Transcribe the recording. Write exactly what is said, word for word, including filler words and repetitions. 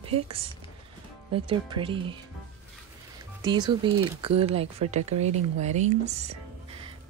Picks. Look, they're pretty. These will be good like for decorating weddings.